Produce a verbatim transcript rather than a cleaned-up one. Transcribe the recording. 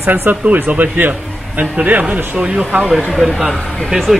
Sensor two is over here, and today I'm going to show you how we actually get it done. Okay, so.